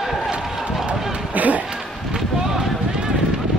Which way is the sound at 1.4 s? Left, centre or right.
Right.